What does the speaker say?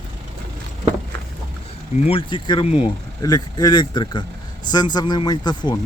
Мультикермо, електрика, сенсорний магнітофон.